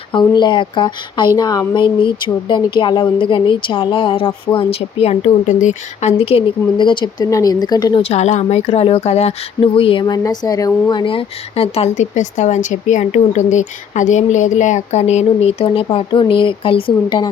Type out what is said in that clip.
అవునులే అక్క, అయినా ఆ అమ్మాయిని చూడడానికి అలా ఉంది కానీ చాలా రఫ్ అని చెప్పి అంటూ ఉంటుంది. అందుకే నీకు ముందుగా చెప్తున్నాను, ఎందుకంటే నువ్వు చాలా అమాయకురాలు కదా, నువ్వు ఏమన్నా సరే అని తల తిప్పేస్తావు అని చెప్పి అంటూ ఉంటుంది. అదేం లేదులే అక్క, నేను నీతోనే పాటు కలిసి ఉంటాను.